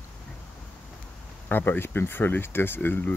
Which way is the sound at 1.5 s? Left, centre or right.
Left.